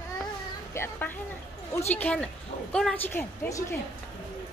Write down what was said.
គេអត់ប៉ះទេណាអូ chicken កូនណា chicken? Where chicken?